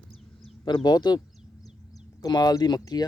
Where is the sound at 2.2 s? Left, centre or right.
Left.